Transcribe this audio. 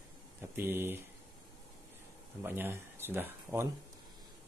Tapi nampaknya sudah on.